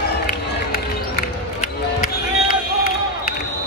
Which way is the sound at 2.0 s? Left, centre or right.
Left.